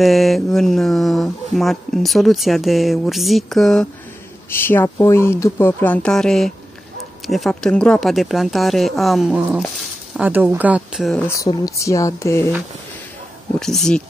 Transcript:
În soluția de urzică și apoi după plantare, de fapt în groapa de plantare am adăugat soluția de urzică.